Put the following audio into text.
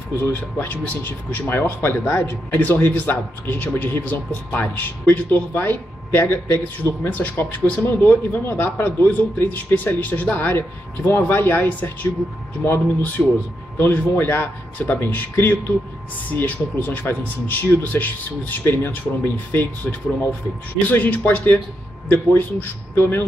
Ou artigos científicos de maior qualidade, eles são revisados, o que a gente chama de revisão por pares. O editor vai, pega esses documentos, as cópias que você mandou, e vai mandar para dois ou três especialistas da área que vão avaliar esse artigo de modo minucioso. Então eles vão olhar se está bem escrito, se as conclusões fazem sentido, se os experimentos foram bem feitos, se eles foram mal feitos. Isso a gente pode ter depois pelo menos.